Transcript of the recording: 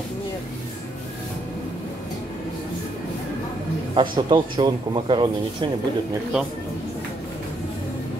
Нет. А что, толченку, макароны, ничего не будет, никто?